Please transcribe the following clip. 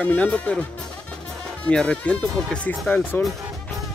Caminando, pero me arrepiento porque sí está el sol.